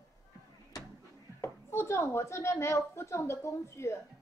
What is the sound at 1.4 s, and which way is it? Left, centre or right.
A woman's voice, left.